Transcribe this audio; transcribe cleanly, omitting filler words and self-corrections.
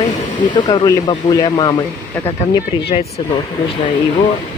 Не только в роли бабули, а мамы, так как ко мне приезжает сынок. Нужно его.